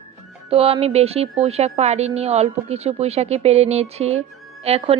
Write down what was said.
তো আমি বেশি পুঁইশাক পারিনি, অল্প কিছু পুঁইশাকই পেরে নিয়েছি। এখন।